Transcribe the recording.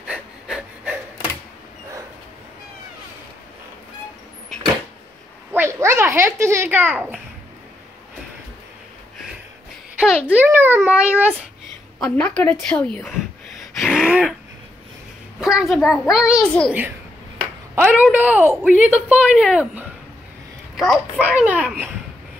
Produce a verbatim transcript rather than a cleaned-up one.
Wait, where the heck did he go? Hey, do you know where Mario is? I'm not gonna tell you. Principal, where is he? I don't know. We need to find him. Go find him.